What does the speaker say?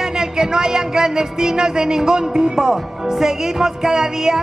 En el que no hayan clandestinos de ningún tipo. Seguimos cada día.